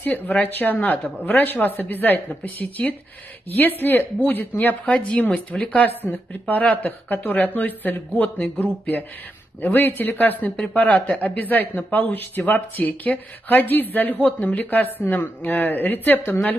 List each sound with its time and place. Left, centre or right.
0.0 s speech: left
4.8 s speech: left